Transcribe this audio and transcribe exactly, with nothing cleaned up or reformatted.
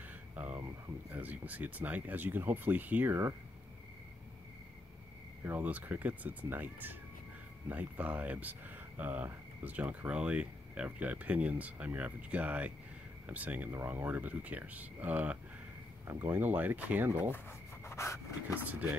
Um, as you can see, it's night. As you can hopefully hear, hear all those crickets, it's night. Night vibes. Uh, this is John Corelli, Average Guy Opinions. I'm your average guy. I'm saying it in the wrong order, but who cares? Uh, I'm going to light a candle because today